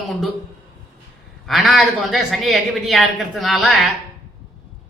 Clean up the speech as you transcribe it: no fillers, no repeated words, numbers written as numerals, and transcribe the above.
உண்டு. ஆனால் அதுக்கு வந்து சனி அதிபதியாக இருக்கிறதுனால.